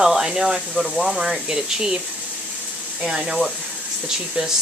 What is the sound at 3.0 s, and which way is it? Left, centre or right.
Speech, centre.